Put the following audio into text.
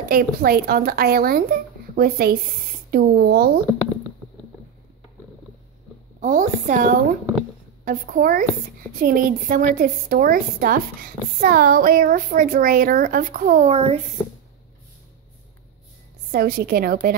A plate on the island with a stool. Also, of course, she needs somewhere to store stuff, so a refrigerator, of course. So she can open